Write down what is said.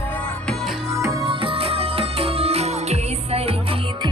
केसर की।